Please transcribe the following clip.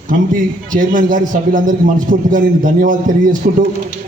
Committee chairman గారి సభ్యులందరికీ మనస్ఫూర్తిగా నేను ధన్యవాదాలు తెలియజేసుకుంటూ.